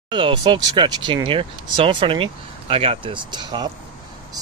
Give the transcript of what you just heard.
Hello folks, Scratch King here. So in front of me, I got this top